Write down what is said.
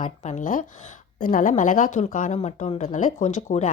Add பண்ணல. அதனால மிளகாத்தூள் காரம் மட்டுன்றதுனால கொஞ்சம் கூட.